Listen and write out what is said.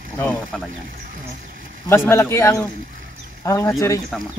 Ukon sa palayan. Mas malaki ang hatchery.